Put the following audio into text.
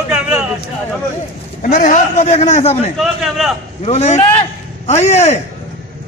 मेरे हाथ को देखना है सबने। कैमरा। रोलिंग, आइए।